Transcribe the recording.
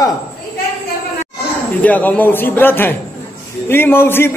ये देखो मौसी व्रत है, ये मौसी।